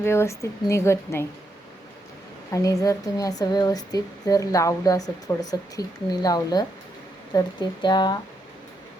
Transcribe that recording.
व्यवस्थित निघत नाही. आणि जर तुम्ही असं व्यवस्थित जर लावलं, असं थोडंसं थिकनी लावलं तर ते त्या.